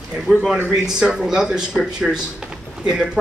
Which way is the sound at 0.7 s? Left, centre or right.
Centre.